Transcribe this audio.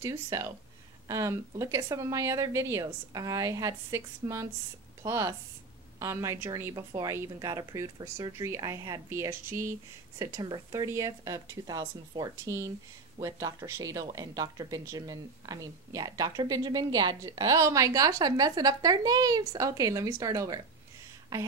Do so. Look at some of my other videos. I had 6 months plus on my journey before I even got approved for surgery. I had VSG September 30th of 2014 with Dr. Shadle and Dr. Benjamin, Dr. Benjamin Gadget. Oh my gosh, I'm messing up their names. Okay, let me start over. I